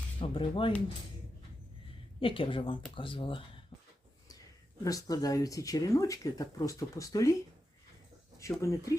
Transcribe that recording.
Обриваємо, як я вже вам показувала. Розкладаю ці череночки так просто по столі, щоб вони трішки.